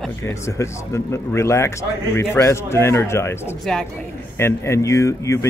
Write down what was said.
Okay, so it's relaxed, refreshed, and energized. Exactly. And you've been